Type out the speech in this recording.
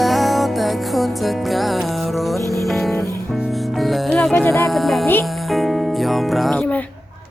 แล้วแต่คุณจะการุณ แล้วเราก็จะได้เป็นแบบนี้ ยอมรับ ใช่ไหม